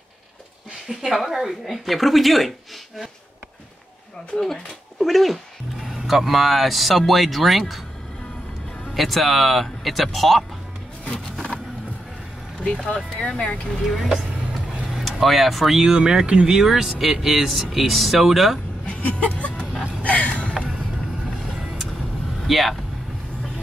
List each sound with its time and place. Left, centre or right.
0.8 s speech: centre
4.4 s speech: centre
8.9 s speech: centre
11.1 s a sound: centre
12.8 s speech: left
14.9 s speech: centre
16.0 s speech: centre
16.6 s speech: centre
18.9 s a sound: left
22.5 s speech: centre